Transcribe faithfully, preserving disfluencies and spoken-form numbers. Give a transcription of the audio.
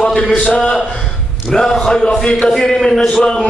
النساء: لا خير في كثير من نجواهم.